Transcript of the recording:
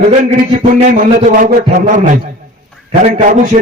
गगनगिरीची पुण्य म्हणलं तर वावगं ठरणार नाही, कारण काबू.